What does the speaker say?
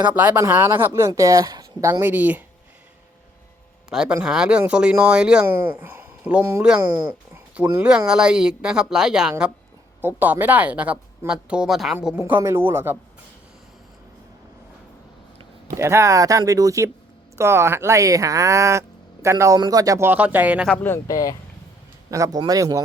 ครับหลายปัญหานะครับ เรื่องแต่ดังไม่ดี หลายปัญหาเรื่องโซลีนอยด์เรื่อง ลมเรื่องฝุ่นเรื่องอะไรอีกนะครับ หลายอย่างครับ ผมตอบไม่ได้นะครับ มาโทรมาถามผมผมก็ไม่รู้หรอกครับ แต่ถ้าท่านไปดูคลิปก็ไล่หากันเอามันก็จะพอเข้าใจนะครับ เรื่องแต่ นะครับ ผมไม่ได้ห่วง